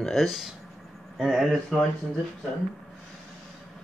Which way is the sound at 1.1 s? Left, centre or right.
Centre.